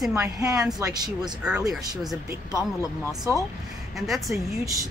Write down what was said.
In my hands like she was earlier. She was a big bundle of muscle, and that's a huge